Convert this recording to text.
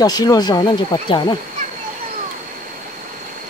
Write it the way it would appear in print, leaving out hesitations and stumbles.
Coj sib luag zog na ntses pas cas na.